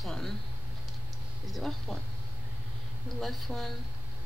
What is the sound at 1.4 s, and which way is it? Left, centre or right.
Speech, centre.